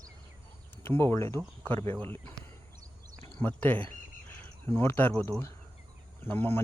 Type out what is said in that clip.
ತುಂಬ ಒಳ್ಳೆಯದು ಕರಿಬೇವಲ್ಲಿ. ಮತ್ತು ನೋಡ್ತಾ ಇರ್ಬೋದು ನಮ್ಮ ಮನೆ.